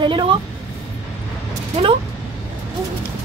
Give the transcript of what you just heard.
Lélówó. Lélówó.